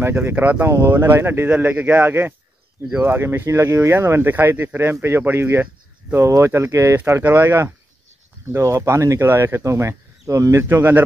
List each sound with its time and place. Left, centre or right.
0.0 s speech: right
1.5 s speech: right
2.0 s speech: right
6.1 s speech: right
7.2 s speech: right
8.5 s speech: right
9.2 s speech: right
9.6 s speech: right
10.6 s speech: right